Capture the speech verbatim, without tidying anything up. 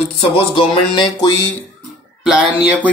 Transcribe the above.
Suppose government ने कोई plan या कोई।